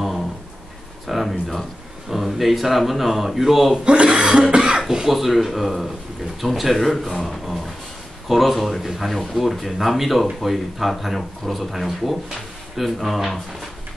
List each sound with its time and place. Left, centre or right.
1.0 s a sound: centre
2.0 s speech: centre
4.1 s cough: centre
5.0 s speech: centre
7.2 s a sound: centre
8.3 s speech: centre